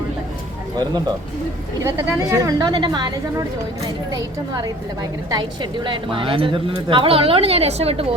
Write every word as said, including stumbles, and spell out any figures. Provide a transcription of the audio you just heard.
വരുന്നുണ്ടോ? ഇരുപത്തെട്ടാം തീയതി ഞാൻ ഉണ്ടോന്ന് എന്റെ മാനേജറിനോട് ചോദിക്കണം. എനിക്ക് ഡേറ്റ് ഒന്നും അറിയത്തില്ല. ഭയങ്കര ടൈറ്റ് ഷെഡ്യൂൾ ആയിട്ട് മാനേജർ മാനേജറിന് അവളുള്ളതുകൊണ്ട് ഞാൻ രക്ഷപ്പെട്ടു.